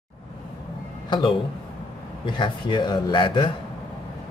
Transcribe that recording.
Hello, we have here a ladder.